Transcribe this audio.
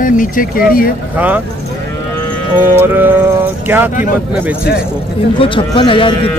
नीचे केड़ी है। हाँ, और क्या कीमत में बेची इसको? इनको 56,000 की।